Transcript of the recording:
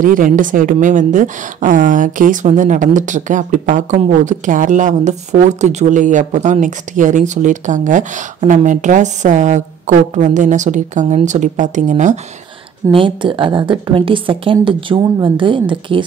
ரெண்டு சைடுமே வந்து கேஸ் வந்து நடந்துட்டுருக்கு. அப்படி பார்க்கும்போது கேரளா வந்து 4th July அப்போ தான் நெக்ஸ்ட் ஹியரிங் சொல்லியிருக்காங்க. ஆனால் மெட்ராஸ் கோர்ட் வந்து என்ன சொல்லியிருக்காங்கன்னு சொல்லி பார்த்தீங்கன்னா, நேற்று அதாவது 22 ஜூன் வந்து இந்த கேஸ்.